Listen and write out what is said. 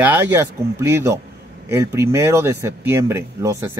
Hayas cumplido el 1 de septiembre los